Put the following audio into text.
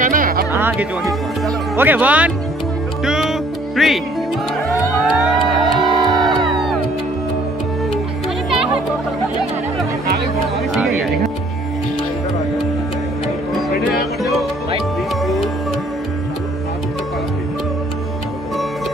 हाँ खींचूंगा खींचूंगा। ओके 1 2 3।